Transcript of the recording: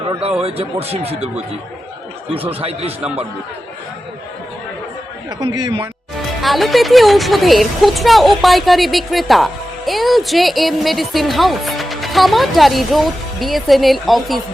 ঘটনাটা হয়েছে পশ্চিম শীতলকুচি 237 নম্বর বুথ। এখন কি অ্যালোপ্যাথি ঔষধের খুচরা ও পাইকারি বিক্রেতা LJM medicine house, Khamardari road, BSNL office.